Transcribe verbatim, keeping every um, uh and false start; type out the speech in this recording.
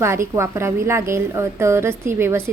बारीक वापरावी लागेल, तरच ती व्यवस्थित.